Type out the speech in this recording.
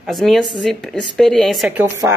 As minhas experiências que eu faço.